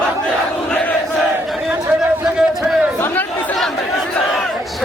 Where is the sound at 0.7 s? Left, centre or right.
Left.